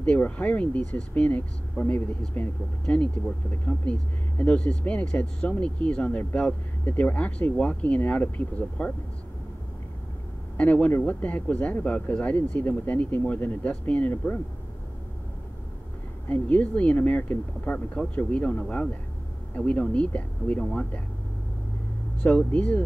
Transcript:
They were hiring these Hispanics, or maybe the Hispanics were pretending to work for the companies, and those Hispanics had so many keys on their belt that they were actually walking in and out of people's apartments. And I wondered what the heck was that about, because I didn't see them with anything more than a dustpan and a broom. And usually in American apartment culture, we don't allow that, and we don't need that, and we don't want that. So these are the